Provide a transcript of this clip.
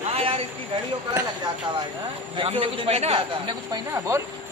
हाँ यार, इसकी घड़ी और कड़ा लग जाता भाई। हमने कुछ पहना, हमने कुछ पहना, बोल।